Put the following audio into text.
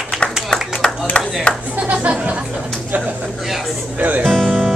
Oh, they're in there. Yes. There they are.